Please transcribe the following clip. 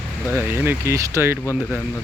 ಏನಕ್ಕೆ ಇಷ್ಟ ಹೈಟ್ ಬಂದಿದೆ ಅನ್ನೋದು.